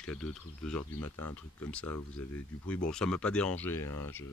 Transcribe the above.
Jusqu'à 2 heures du matin, un truc comme ça, vous avez du bruit. Bon, ça m'a pas dérangé, hein.